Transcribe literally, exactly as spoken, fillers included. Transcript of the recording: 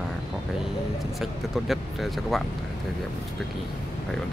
Có cái chính sách tốt nhất cho các bạn tại thời điểm chúng tôi ký.